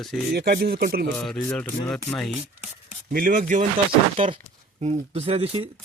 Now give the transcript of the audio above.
एका दिवस control. Result मिळत नाही. मिलीबग जिवंत असेल तर दुसऱ्या दिवशी.